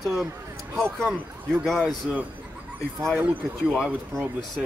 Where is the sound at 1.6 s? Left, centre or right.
Centre.